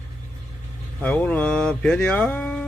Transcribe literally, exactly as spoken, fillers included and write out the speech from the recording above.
아, 오늘 변이.